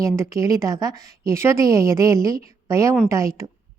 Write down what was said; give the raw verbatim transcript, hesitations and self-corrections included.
ಎಂದು ಕೇಳಿದಾಗ ಯಶೋದೆಯ ಎದೆಯಲ್ಲಿ ಭಯ ಉಂಟಾಯಿತು.